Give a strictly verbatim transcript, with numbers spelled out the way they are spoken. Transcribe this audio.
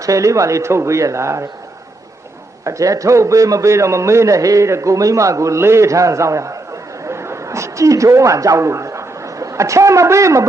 ထည်လေးပါလေးထုတ်ပေးရလားတဲ့။အထည်ထုတ်ပေးမပေးတော့မမေးနဲ့ဟေးတဲ့။ကိုမိမကိုလေးထမ်းဆောင်ရကြည်ထိုးမှကြောက်လို့အထည်မပေးမ။